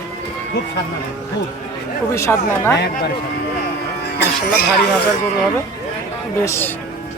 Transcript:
খুব সাধনা, খুব। খুবই সাধনা না? একবারে সাধনা। মাশাআল্লাহ, ভারী মাজার গরু হবে বেশ।